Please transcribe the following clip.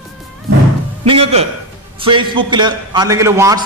നിങ്ങൾക്ക് ഫേസ്ബുക്കിൽ അല്ലെങ്കിൽ.